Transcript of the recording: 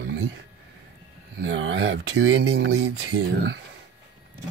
Now I have two ending leads here.